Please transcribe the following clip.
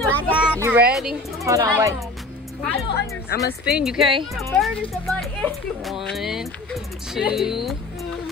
You ready? Hold on, wait. I don't understand. I'm gonna spin you, okay? 1, 2.